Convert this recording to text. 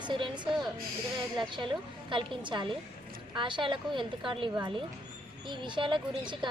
Insurance 25 లక్షలు కల్పించాలి. ఆశాలకు health కార్డులు ఇవ్వాలి. ఈ విషయాల గురించి.